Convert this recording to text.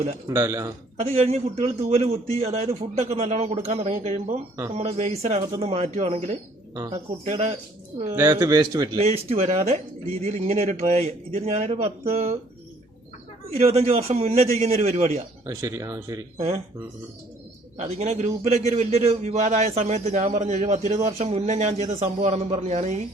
ഉണ്ടാവില്ല. അത് കഴിഞ്ഞ് കുട്ടികൾ തൂവല് കുത്തി, അതായത് ഫുഡൊക്കെ നല്ലോണം കൊടുക്കാൻ തുടങ്ങി കഴിയുമ്പം നമ്മുടെ വേസിനകത്തുനിന്ന് മാറ്റുവാണെങ്കിൽ ആ കുട്ടിയുടെ ദേഹത്ത് വേസ്റ്റ് പറ്റില്ല, വേസ്റ്റ് വരാതെ രീതിയിൽ ഇങ്ങനെ ഒരു ട്രേ. ഇതിൽ ഞാനൊരു 10-25 വർഷം മുന്നേ ചെയ്യുന്നൊരു പരിപാടിയാണ്. ശരി. ശരി. അതിങ്ങനെ ഗ്രൂപ്പിലൊക്കെ ഒരു വലിയൊരു വിവാദമായ സമയത്ത് ഞാൻ പറഞ്ഞു, ഒരു 10-20 വർഷം മുന്നേ ഞാൻ ചെയ്ത സംഭവമാണെന്നും പറഞ്ഞ് ഞാൻ ഈ